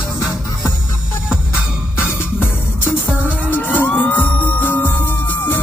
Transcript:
(no speech)